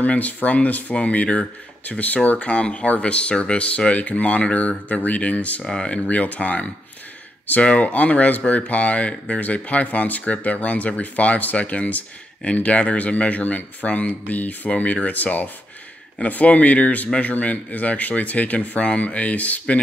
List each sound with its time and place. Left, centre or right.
0.0 s speech: left
5.6 s speech: centre
5.9 s speech: left